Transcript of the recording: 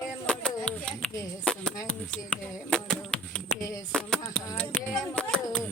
దేవుడు, యేసు మంచి దేవుడు, యేసు మహాదేవుడు.